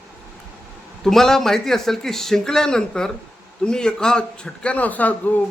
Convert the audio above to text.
तुम्हाला माहिती असेल की शिंकल्यानंतर तुम्ही एका झटक्यानं असा जो